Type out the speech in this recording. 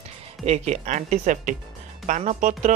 1. Antiseptic. ପାନପତ୍ର।